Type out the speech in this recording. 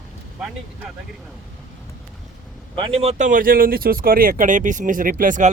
బండి ఇట్లా దగ్గరికి రా. బండి మొత్తం ఒరిజినల్ ఉంది, చూసుకోరి. ఎక్కడ ఏ piece miss replace కావాలి.